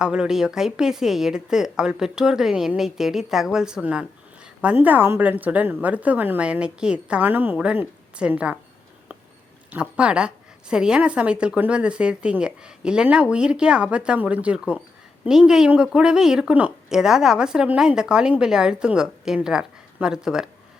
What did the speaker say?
அவளுடைய கைபேசியை எடுத்து அவள் பெற்றோர்களின் எண்ணை தேடி தகவல் சொன்னான். வந்த ஆம்புலன்ஸுடன் மருத்துவமனைக்கு தானும் உடன் சென்றான். அப்பாடா, சரியான சமயத்தில் கொண்டு வந்து சேர்த்தீங்க. இல்லைன்னா உயிருக்கே ஆபத்தாக முடிஞ்சிருக்கும். நீங்கள் இவங்க கூடவே இருக்கணும். ஏதாவது அவசரம்னா இந்த காலிங் பெல்லை அழுத்துங்க என்றார் மருத்துவர்.